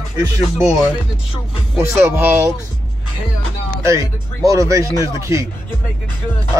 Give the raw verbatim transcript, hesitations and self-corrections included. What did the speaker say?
It's your boy. What's up, Hogs? Hey, motivation is the key. I